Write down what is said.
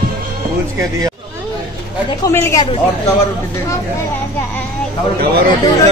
पूछ के दिया। देखो मिल गया रोटी। और तवा रोटी दे। तवा रोटी।